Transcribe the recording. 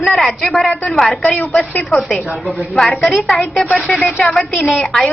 राज्यभरातून वारकरी उपस्थित होते. वारकरी साहित्य परिषदेच्या वतीने.